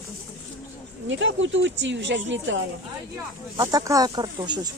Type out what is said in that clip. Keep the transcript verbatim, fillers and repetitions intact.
Не как у Турции вже злітала. А такая картошечка?